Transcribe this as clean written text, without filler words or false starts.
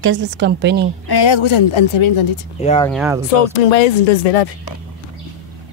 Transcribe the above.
Guys, let's go. I'm burning. Ayazi ukuthi andisebenzi, andithi? Ya, ngiyazi. So ucinga uba izinto zivela phi?